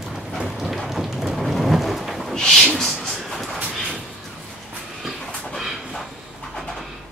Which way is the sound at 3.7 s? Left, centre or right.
Centre.